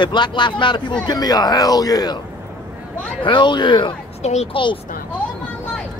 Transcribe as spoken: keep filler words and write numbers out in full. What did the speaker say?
If Black Lives Matter people, give me a hell yeah. Hell yeah. Stone Cold style. All my life.